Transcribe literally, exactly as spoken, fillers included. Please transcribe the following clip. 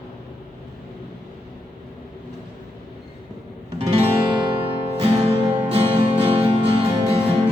(no speech)